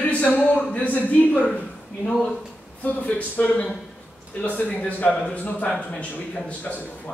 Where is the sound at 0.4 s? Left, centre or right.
Left.